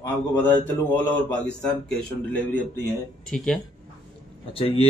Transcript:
आपको बता चलूँ, all over Pakistan cash on delivery अपनी है। ठीक है। अच्छा, ये।